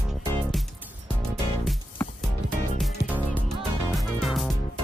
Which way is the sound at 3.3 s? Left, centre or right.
Centre.